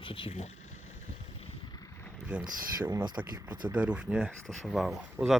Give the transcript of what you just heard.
Przeciwny. Więc się u nas takich procederów nie stosowało. Poza